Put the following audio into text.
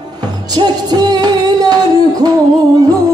Çektiler kolumu.